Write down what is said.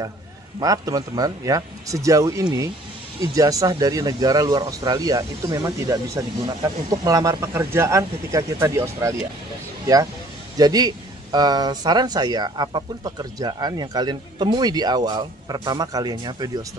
Maaf teman-teman ya, sejauh ini ijazah dari negara luar Australia itu memang tidak bisa digunakan untuk melamar pekerjaan ketika kita di Australia ya. Jadi saran saya, apapun pekerjaan yang kalian temui di awal, pertama kalian nyampe di Australia.